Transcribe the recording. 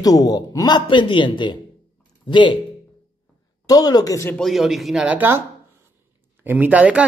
Estuvo más pendiente de todo lo que se podía originar acá, en mitad de cancha.